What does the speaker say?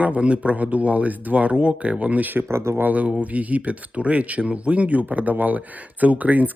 Вони прогодувались 2 роки. Вони ще продавали його в Єгипет, в Туреччину, в Індію продавали. Це українська.